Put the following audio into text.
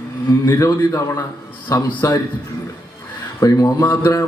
നിരവധി തവണ സംസാരിച്ചിട്ടുണ്ട്. അപ്പോൾ ഈ മുഹമ്മദ്.